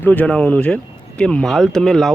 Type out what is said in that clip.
એટલું જણાવવાનું છે કે માલ તમે લાવો.